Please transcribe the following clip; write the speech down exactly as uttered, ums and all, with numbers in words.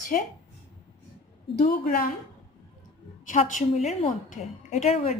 দু গ্রাম সাতশো মিলির মধ্যে। এটার ওয়েট।